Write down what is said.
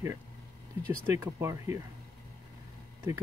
Here, you just take apart here. Take